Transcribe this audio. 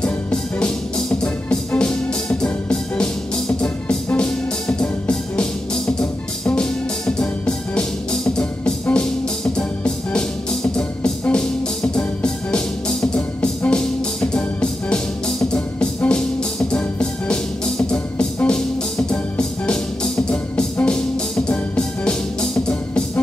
(no speech)